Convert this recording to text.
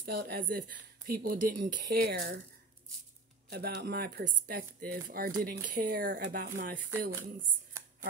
Felt as if people didn't care about my perspective or didn't care about my feelings.